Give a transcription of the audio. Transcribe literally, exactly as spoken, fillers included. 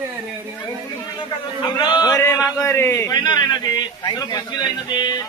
रे मागो रे. पहिला आहे ना ते, तुला पस्तीस आहे ना ते.